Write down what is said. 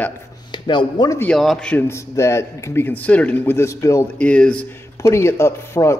Now, one of the options that can be considered with this build is putting it up front.